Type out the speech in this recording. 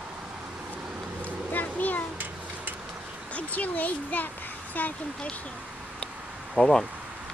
Got me up. Put your legs up so I can push you. Hold on.